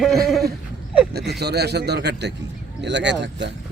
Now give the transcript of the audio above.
না তো চরে আসার দরকারটা কি? এলাকায় থাকতা।